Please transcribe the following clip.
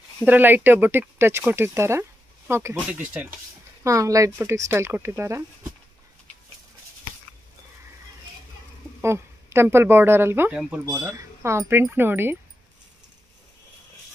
ಅಂದರೆ light boutique touch ಕೊಟ್ಟಿರ್ತಾರೆ. Okay, boutique style. ಹಾಂ, light boutique style ಕೊಟ್ಟಿದ್ದಾರೆ. ಓ, ಟೆಂಪಲ್ ಬಾರ್ಡರ್ ಅಲ್ವಾ? Temple border. ಹಾಂ, ಪ್ರಿಂಟ್ ನೋಡಿ.